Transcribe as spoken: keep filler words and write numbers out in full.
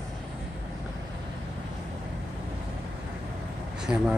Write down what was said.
새마을.